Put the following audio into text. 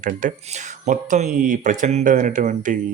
ఏంటంటే మొత్తం ఈ ప్రచండమైనటువంటి.